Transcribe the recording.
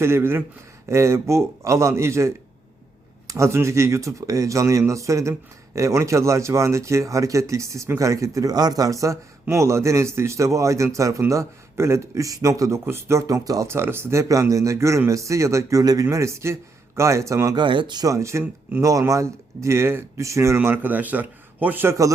Söyleyebilirim. Bu alan iyice az önceki YouTube canlı yayında söyledim. 12 Adalar civarındaki hareketlilik, sismik hareketleri artarsa Muğla, Denizli, işte bu Aydın tarafında böyle 3.9 4.6 arası depremlerinde görülmesi ya da görülebilme riski gayet ama gayet şu an için normal diye düşünüyorum arkadaşlar. Hoşça kalın.